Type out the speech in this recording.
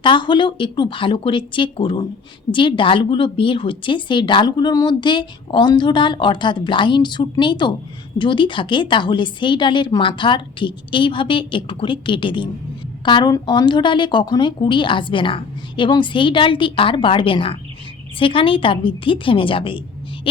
তাহলেও একটু ভালো করে চেক করুন যে ডালগুলো বের হচ্ছে সেই ডালগুলোর মধ্যে অন্ধ ডাল অর্থাৎ ব্লাইন্ড শুট নেই তো? যদি থাকে তাহলে সেই ডালের মাথার ঠিক এইভাবে একটু করে কেটে দিন, কারণ অন্ধ ডালে কখনোই কুড়ি আসবে না এবং সেই ডালটি আর বাড়বে না, সেখানেই তার বৃদ্ধি থেমে যাবে।